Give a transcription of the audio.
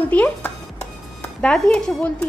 बोलती है? दादी अच्छा बोलती।